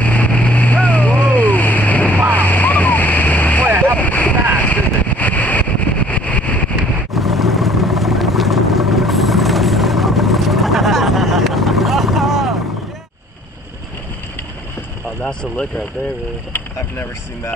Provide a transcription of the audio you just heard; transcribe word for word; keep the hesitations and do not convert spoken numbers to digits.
Whoa! Wow! Boy, that happened fast, didn't it? Oh, that's a lick right there, man. I've never seen that.